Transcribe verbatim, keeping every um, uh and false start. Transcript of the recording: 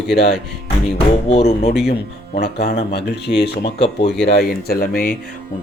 போகிறாய். இனி ஒவ்வொரு நொடியும் உனக்கான மகிழ்ச்சியை சுமக்கப் போகிறாய் என் செல்லமே. உன்.